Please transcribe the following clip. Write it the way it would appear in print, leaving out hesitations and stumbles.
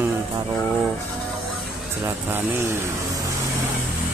Karo juragane.